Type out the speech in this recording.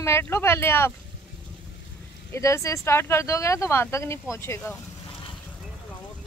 समेट लो पहले आप, इधर से स्टार्ट कर दोगे ना तो वहां तक नहीं पहुंचेगा।